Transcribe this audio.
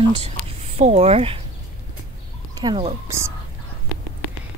And 4 cantaloupes.